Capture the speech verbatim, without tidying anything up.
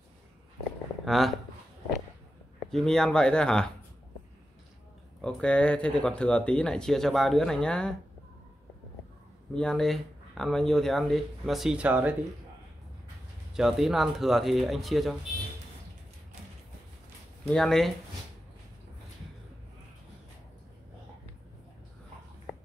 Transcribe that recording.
Hả? Jimmy ăn vậy thôi hả? Ok, thế thì còn thừa tí lại chia cho ba đứa này nhá. Mi ăn đi, ăn bao nhiêu thì ăn đi. Messi chờ đấy tí. Chờ tí nó ăn thừa thì anh chia cho. Mi ăn đi.